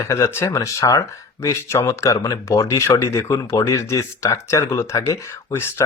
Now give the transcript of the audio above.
দেখা যাচ্ছে, মানে ষাঁড় বেশ চমৎকার, মানে বডি সডি দেখুন, বডির যে স্ট্রাকচার গুলো থাকে ওই।